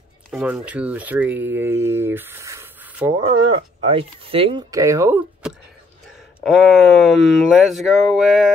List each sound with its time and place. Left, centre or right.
0.3 s speech: centre
3.8 s speech: right
6.4 s speech: centre